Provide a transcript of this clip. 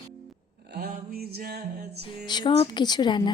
সব কিছু রান্না।